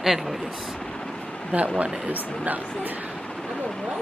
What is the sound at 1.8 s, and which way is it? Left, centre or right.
Speech, right.